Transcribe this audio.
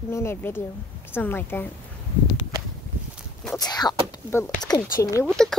Minute video, something like that. It's hot, but let's continue with the.